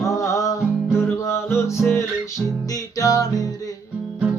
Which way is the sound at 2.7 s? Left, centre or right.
Left.